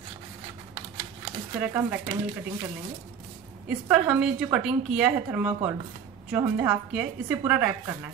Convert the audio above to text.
इस तरह का हम रेक्टेंगल कटिंग कर लेंगे। इस पर हमें जो कटिंग किया है थर्माकोल जो हमने हाफ किया है, इसे पूरा रैप करना है।